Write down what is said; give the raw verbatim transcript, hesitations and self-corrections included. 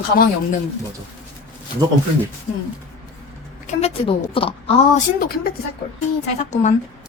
가망이 없는. 맞아. 무조건 풀미. 음. 캠배지도 예쁘다. 아, 신도 캠배지 살걸. 잘 샀구만.